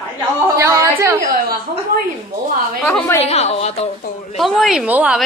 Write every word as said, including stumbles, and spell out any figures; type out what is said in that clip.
有啊。有啊，之後跟住我哋話可唔可以唔好話俾喂，可唔可以影下我啊？到到你可唔可以唔好話俾？